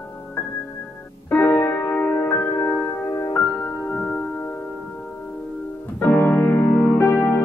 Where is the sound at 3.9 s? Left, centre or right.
Centre.